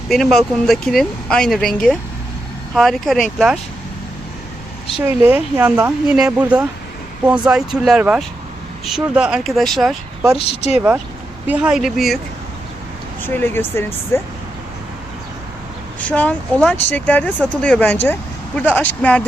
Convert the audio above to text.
Benim balkonumdakinin aynı rengi. Harika renkler. Şöyle yandan yine burada bonsai türler var. Şurada arkadaşlar barış çiçeği var. Bir hayli büyük. Şöyle göstereyim size. Şu an olan çiçekler de satılıyor bence. Burada aşk merdiveni.